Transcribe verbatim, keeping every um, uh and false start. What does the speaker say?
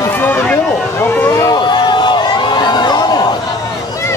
Throw the middle. Help her out. Running.